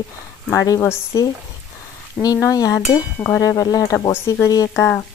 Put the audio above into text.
ମାଡ଼ି ବସ୍ସି। ନିନ ଇହାଦେ ଘରେ ବେଲେ ହେଟା ବସିକରି ଏକା।